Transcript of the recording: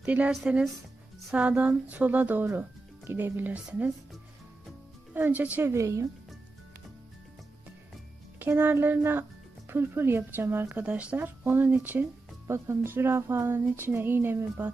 Dilerseniz sağdan sola doğru gidebilirsiniz. Önce çevireyim. Kenarlarına pırpır yapacağım arkadaşlar. Onun için bakın zürafanın içine iğnemi